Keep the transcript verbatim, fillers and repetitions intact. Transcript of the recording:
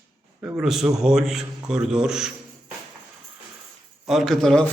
Ve burası hol, koridor. Arka taraf.